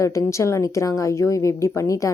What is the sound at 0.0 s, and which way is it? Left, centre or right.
Speech, left.